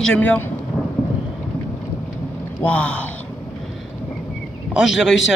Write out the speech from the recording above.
J'aime bien. Waouh. Oh, je l'ai réussi.